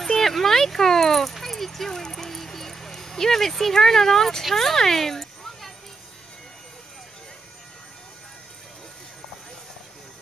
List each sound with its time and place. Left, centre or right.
0.0 s speech: centre